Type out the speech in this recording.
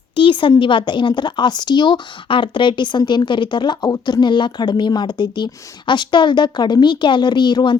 ಅಸ್ಥಿ ಸಂಧಿವಾತ ಏನಂತಾರೆ, ಆಸ್ಟಿಯೋ ಆರ್ಥ್ರೈಟಿಸ್ ಅಂತ ಏನು ಕರೀತಾರಲ್ಲ, ಅವತ್ರನ್ನೆಲ್ಲ ಕಡಿಮೆ ಮಾಡ್ತೈತಿ. ಅಷ್ಟೇ ಅಲ್ದೆ ಕಡಿಮೆ ಕ್ಯಾಲರಿ ಇರುವಂಥ.